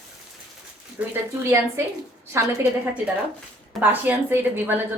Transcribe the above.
দুইটা চুড়ি আনছে, সামনে থেকে দেখাচ্ছি দাঁড়াও। বাঁশি আনছে, এটা বিমানের জন্য।